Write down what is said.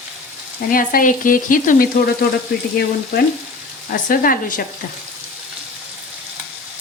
आणि असा एक एकही तुम्ही थोडं थोडं पीठ घेऊन पण असं घालू शकता.